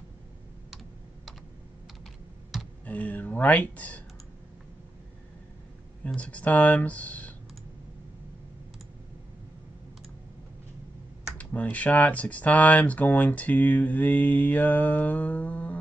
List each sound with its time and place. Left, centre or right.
2.8 s speech: centre
6.0 s speech: centre
11.3 s speech: centre